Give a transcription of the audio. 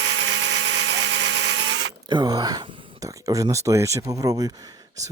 О, так, я вже настоячи попробую.